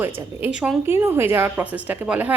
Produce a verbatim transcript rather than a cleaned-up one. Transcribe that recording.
হয়ে যাবে। এই সংকীর্ণ হয়ে যাওয়ার প্রসেসটাকে বলা হয়।